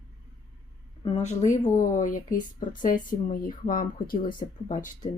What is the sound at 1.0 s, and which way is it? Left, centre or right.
A woman's voice, left.